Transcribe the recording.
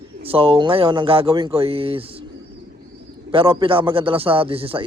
So ngayon, ang gagawin ko is, pero pinakamaganda lang sa 16.